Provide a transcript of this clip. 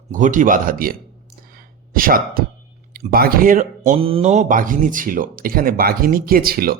ঘটি বাঁধা দিয়ে। 7, বাঘের অন্য বাঘিনী ছিল। এখানে বাঘিনী কে ছিল?